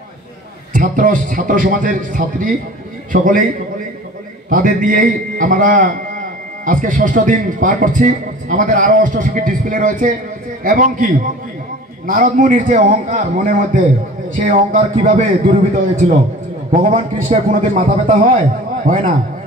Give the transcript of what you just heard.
ছাত্র সমাজের ছাত্রী সকলেই, তাদের দিয়েই আমরা আজকে ষষ্ঠ দিন পার করছি। আমাদের আরও অষ্টসখীর ডিসপ্লে রয়েছে এবং কি নারদ মুনির যে অহংকার মনের মধ্যে, সেই অহংকার কিভাবে দূরীভূত হয়েছিল। ভগবান কৃষ্ণের কোনোদিন মাথা ব্যথা হয়? হয় না।